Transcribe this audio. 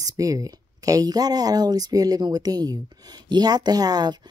Spirit. Okay, you got to have the Holy Spirit living within you. You have to have